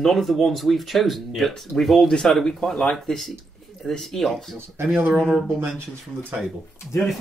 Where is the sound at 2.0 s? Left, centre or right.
Centre.